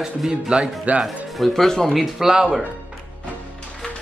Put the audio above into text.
Has to be like that. For the first one, we need flour.